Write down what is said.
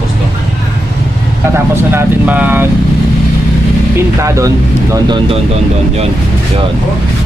Tapos na natin mag pinta doon, doon, doon, doon, doon, doon, yon, yon.